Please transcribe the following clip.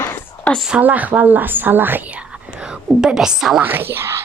Ay salak vallahi salak ya. Bebe salak ya.